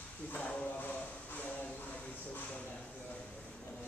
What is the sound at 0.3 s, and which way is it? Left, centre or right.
Speech, left.